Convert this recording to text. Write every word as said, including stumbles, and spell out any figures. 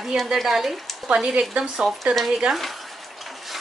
भी अंदर डालें, पनीर एकदम सॉफ्ट रहेगा।